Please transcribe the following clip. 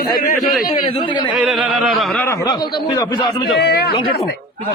এই রে, রা, রা, রা, রা, রা, রা, পিছাও, পিছাও, তুমি যাও। লং।